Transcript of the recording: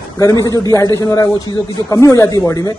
गर्मी से जो डिहाइड्रेशन हो रहा है, वो चीज़ों की जो कमी हो जाती है बॉडी में।